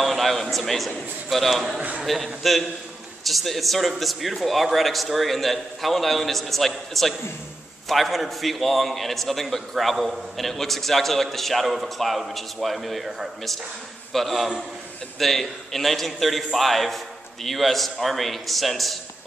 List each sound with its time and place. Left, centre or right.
0.0 s a man's voice: centre
1.8 s a man's voice: right
2.0 s a man's voice: centre